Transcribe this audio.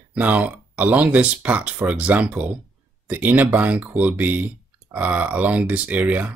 Now, along this part, for example, the inner bank will be along this area.